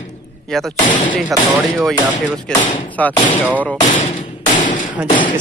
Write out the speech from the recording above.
या तो छोटी हथौड़ी हो या फिर उसके साथ कुछ और हो जिसके।